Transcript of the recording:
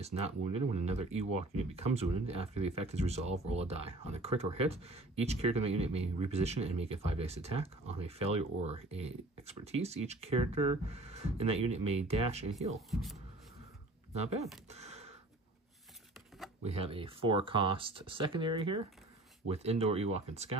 Is not wounded. When another Ewok unit becomes wounded, after the effect is resolved, roll a die. On a crit or hit, each character in that unit may reposition and make a 5 dice attack. On a failure or a expertise, each character in that unit may dash and heal. Not bad. We have a 4-cost secondary here with Endor, Ewok, and Scout.